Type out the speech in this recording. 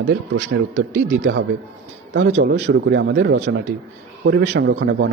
প্রশ্নের উত্তরটি দিতে হবে। তাহলে চলো শুরু করি আমাদের রচনাটি। পরিবেশ সংরক্ষণে বন।